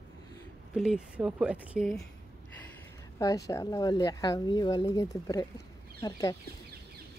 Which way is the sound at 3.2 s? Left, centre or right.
Centre.